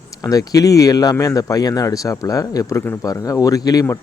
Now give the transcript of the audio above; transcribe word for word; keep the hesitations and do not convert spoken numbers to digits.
அந்த கிளி எல்லாமே அந்த பையன் தான் அடிச்சாப்புல. எப்படி இருக்குன்னு பாருங்கள். ஒரு கிளி மட்டும்.